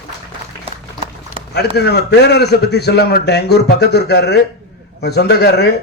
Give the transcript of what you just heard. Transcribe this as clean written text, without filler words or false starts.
அடுத்து நம்ம பேரரசை பற்றி சொல்ல மாட்டேன். எங்கள் ஊர் பக்கத்து இருக்காரு, சொந்தக்காரரு.